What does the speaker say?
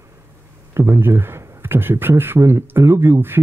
Tu będzie w czasie przeszłym. Lubił.